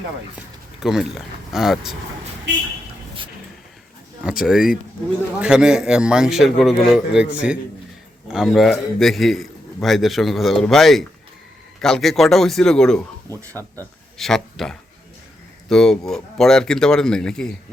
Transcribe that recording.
কুমিল্লা। আচ্ছা আচ্ছা, এইখানে মাংসের গরুগুলো দেখছি আমরা, দেখি ভাইদের সঙ্গে কথা বলবো। ভাই, কালকে কটা হয়েছিল গরু? মোট 7টা। 7টা। তো পরে আর কিনতে পারেন নাই নাকি?